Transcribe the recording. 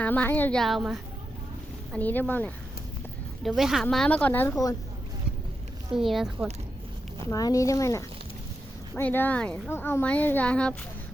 าไม้ยาวๆมา อันนี้ได้บ้างเนี่ย เดี๋ยวไปหาไม้มาก่อนนะทุกคน นี่นะทุกคน ไม้นี้ได้ไหมน่ะ ไม่ได้ ต้องเอาไม้ยาวๆครับ